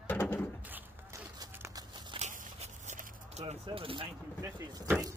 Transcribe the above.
So instead of a 1950, it's a